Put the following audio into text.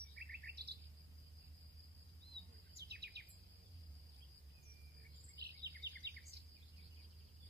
(no speech)